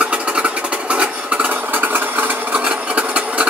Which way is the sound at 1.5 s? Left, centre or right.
Right.